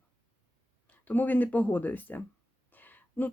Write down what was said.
Тому він не погодився. Ну,